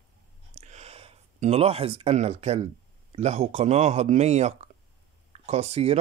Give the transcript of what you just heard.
نلاحظ أن الكلب له قناة هضمية قصيرة.